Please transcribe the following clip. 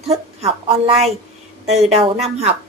Thức học online từ đầu năm học.